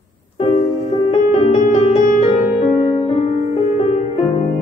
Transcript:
(no speech)